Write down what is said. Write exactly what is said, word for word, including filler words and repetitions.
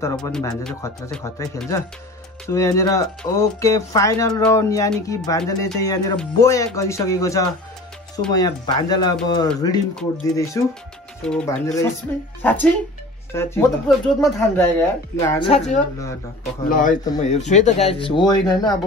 तर पनि भान्जा चाहिँ खतरा चाहिँ खतरै खेल्छ। सो यहाँनिर okay final round, यानि कि भान्जाले चाहिँ यहाँनिर बोया गरिसकेको छ। सो म यहाँ भान्जालाई अब रिडिम कोड दिँदैछु। सो भान्जालाई साँच्ची साँच्ची म त पुरा जोतमा थाल्नु यार। साँच्ची हो? ल ल ल है त म हेर्छु है त गाइस, हो होइन होइन अब।